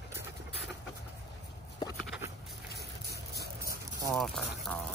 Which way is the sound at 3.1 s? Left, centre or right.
Right.